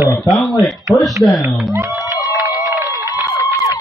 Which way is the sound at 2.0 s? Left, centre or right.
Left.